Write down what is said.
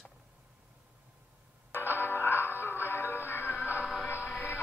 I surrender to.